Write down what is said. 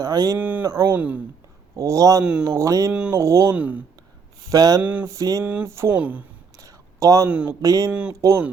in, un, gan, gin, gun, fen, fin, fun, kan, qin, kun.